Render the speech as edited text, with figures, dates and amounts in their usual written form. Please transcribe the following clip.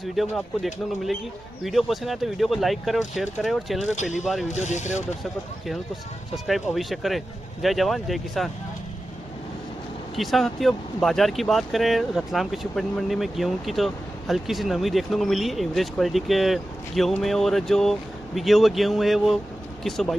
Video में आपको देखने को मिलेगी। वीडियो पसंद आए तो वीडियो को लाइक करें और शेयर करें, और चैनल पे पहली बार वीडियो देख रहे हो दर्शकों तो चैनल को सब्सक्राइब अवश्य करें। जय जवान जय किसान। किसान साथियों, बाजार की बात करें रतलाम कृषि उपज मंडी में गेहूं की तो हल्की सी नमी देखने को मिली एवरेज क्वालिटी के गेहूं में, और जो बिके हुए गेहूं है वो 2122।